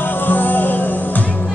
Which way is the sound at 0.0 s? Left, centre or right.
Left.